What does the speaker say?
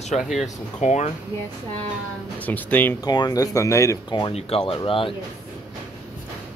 This right here is some corn. Yes. Some steamed corn. That's the native corn, you call it, right? Yes.